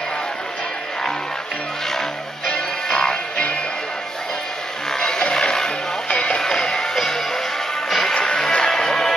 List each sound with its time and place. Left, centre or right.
2.4 s music: left
4.9 s a sound: left
5.3 s music: left
6.0 s music: left
6.3 s music: left
7.0 s music: centre
8.1 s music: left